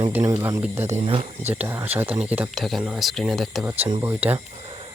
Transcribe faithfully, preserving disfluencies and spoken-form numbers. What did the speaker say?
অনেকদিন আমি বানবিদ্যা দিই না, যেটা শয়তানি কিতাব থেকে নেওয়া। স্ক্রিনে দেখতে পাচ্ছেন বইটা।